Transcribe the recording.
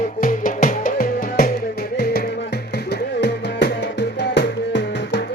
पूजित.